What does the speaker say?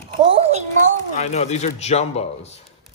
Holy moly. I know, these are jumbos.